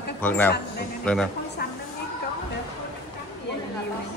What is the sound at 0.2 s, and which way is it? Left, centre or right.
A man's voice, centre.